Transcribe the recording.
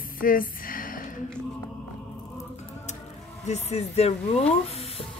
This is the roof.